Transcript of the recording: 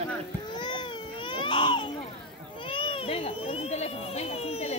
Venga, sin teléfono, venga, sin teléfono.